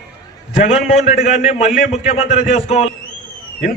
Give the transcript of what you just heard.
జగన్మోహన్ రెడ్డి గారిని మళ్ళీ ముఖ్యమంత్రి చేసుకోవాలి.